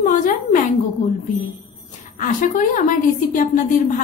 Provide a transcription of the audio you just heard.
মজার ম্যাঙ্গো কুলফি। আশা করি আমার রেসিপি আপনাদের ভালো।